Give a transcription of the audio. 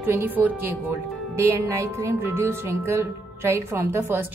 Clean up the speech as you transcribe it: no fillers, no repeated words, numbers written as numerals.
24K gold day and night cream, reduce wrinkle right from the first.